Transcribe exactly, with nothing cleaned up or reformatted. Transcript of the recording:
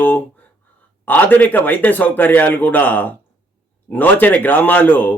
ఆధునిక వైద్య సౌకర్యాలు కూడా నోచని గ్రామాలు.